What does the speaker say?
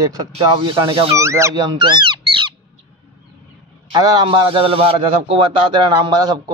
देख सकते हो आप ये कहने क्या बोल रहा है अभी हमसे। अरे नाम बाहर आजा, पहले बाहर आजा, सबको बता तेरा नाम बता सबको।